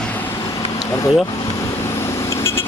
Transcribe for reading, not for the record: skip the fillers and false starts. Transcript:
अर्को यो।